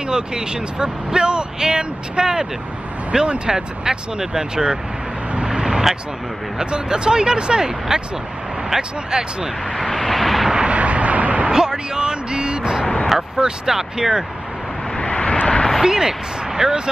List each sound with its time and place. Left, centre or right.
0.0 s speech: centre
5.5 s vehicle: centre
6.6 s speech: right
9.7 s vehicle: centre
10.7 s a sound: right
11.5 s vehicle: centre
13.4 s speech: centre
15.0 s vehicle: left
15.4 s a sound: centre
15.8 s speech: centre